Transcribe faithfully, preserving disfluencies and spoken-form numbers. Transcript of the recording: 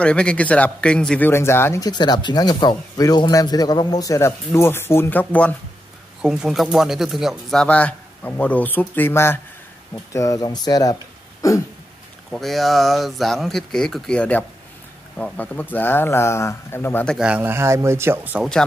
Đến với kênh kênh xe đạp, kênh review đánh giá những chiếc xe đạp chính hãng nhập khẩu. Video hôm nay em giới thiệu các bác mẫu xe đạp đua full carbon, khung full carbon đến từ thương hiệu Java, bằng model Suprima, một uh, dòng xe đạp có cái uh, dáng thiết kế cực kỳ là đẹp. Đó, và cái mức giá là em đang bán tại cửa hàng là hai mươi triệu sáu trăm.